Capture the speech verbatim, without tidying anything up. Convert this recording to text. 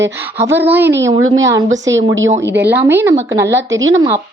அவர் தான் என்னைய முழுமையாக அன்பு செய்ய முடியும். இது எல்லாமே நமக்கு நல்லா தெரியும். நம்ம.